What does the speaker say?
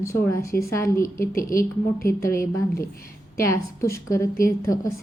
1600 साली येथे एक मोठे तळे बांधले. त्यास पुष्करतीर्थ असे.